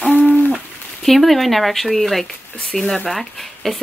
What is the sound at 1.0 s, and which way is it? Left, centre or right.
Speech, centre.